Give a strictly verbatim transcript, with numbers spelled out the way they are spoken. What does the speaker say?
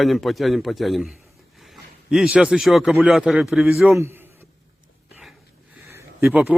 Потянем, потянем, потянем. И сейчас еще аккумуляторы привезем. И попробуем.